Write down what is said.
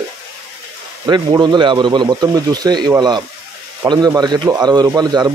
Rate 350 రూపాయలు. మొత్తం మీద చూస్తే ఇవాళ పళనిగ మార్కెట్లో 60 రూపాయల నుంచి.